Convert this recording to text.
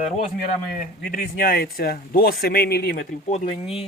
Розмірами відрізняється до 7 мм по длині.